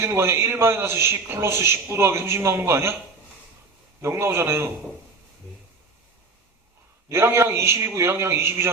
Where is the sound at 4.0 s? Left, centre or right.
Right.